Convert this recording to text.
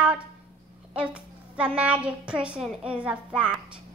Out if the magic person is a fact.